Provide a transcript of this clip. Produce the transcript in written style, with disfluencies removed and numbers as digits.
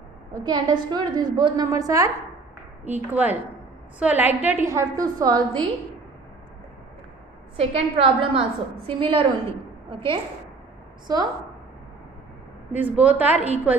Okay, understood? These both numbers are equal. So like that you have to solve the second problem also, similar only. Okay, so these both are equal.